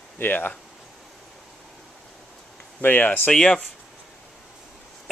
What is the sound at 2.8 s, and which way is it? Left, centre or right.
Speech, left.